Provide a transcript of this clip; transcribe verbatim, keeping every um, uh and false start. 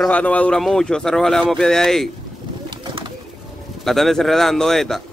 Roja no va a durar mucho, esa roja le vamos a pie de ahí. La están desenredando esta.